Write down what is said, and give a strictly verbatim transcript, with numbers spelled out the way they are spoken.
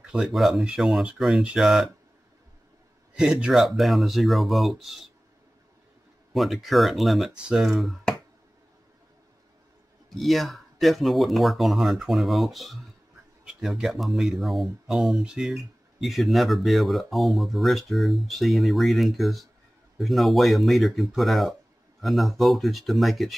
Click without me showing a screenshot. It dropped down to zero volts. Went to current limit. So yeah, definitely wouldn't work on a hundred twenty volts. Still got my meter on ohms here. You should never be able to ohm a varistor and see any reading, 'cause there's no way a meter can put out enough voltage to make it